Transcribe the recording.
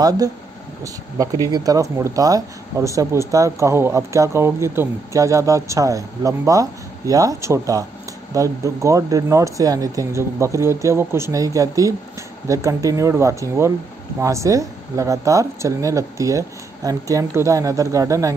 बाद उस बकरी की तरफ मुड़ता है और उससे पूछता है, कहो अब क्या कहोगी तुम, क्या ज़्यादा अच्छा है, लंबा या छोटा? The goat did not say anything. जो बकरी होती है वो कुछ नहीं कहती। They continued walking, वो वहाँ से लगातार चलने लगती है। And came to the another garden and